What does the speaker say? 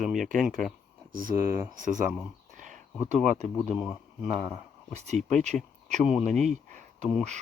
М'якенька з сезамом. Готувати будемо на ось цій печі. Чому на ній? Тому що